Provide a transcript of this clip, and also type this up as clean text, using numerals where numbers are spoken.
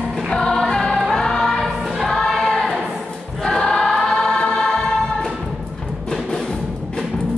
Gonna rise, giants, die.